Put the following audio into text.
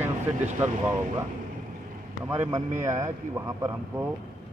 उससे डिस्टर्ब हुआ होगा। हमारे मन में आया कि वहाँ पर हमको।